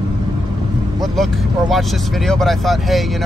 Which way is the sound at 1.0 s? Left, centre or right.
Centre.